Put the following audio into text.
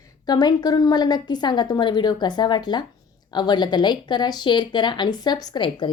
Comment करून मला नक्की सांगा तुम्हाला व्हिडिओ कसा वाटला. आवडला तर लाईक करा, शेअर करा आणि सबस्क्राईब करा.